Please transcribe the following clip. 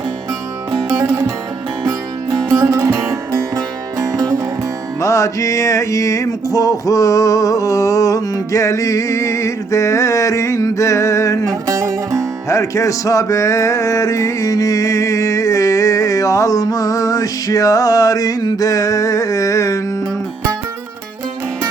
Naciyeyim kokun gelir derinden, herkes haberini almış yarinden.